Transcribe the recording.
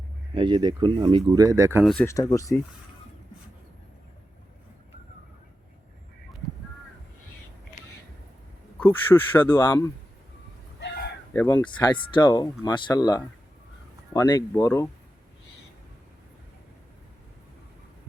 এই যে দেখুন, আমি ঘুরে দেখানোর চেষ্টা করছি। খুব সুস্বাদু আম এবং সাইজটাও মাশাল্লাহ অনেক বড়।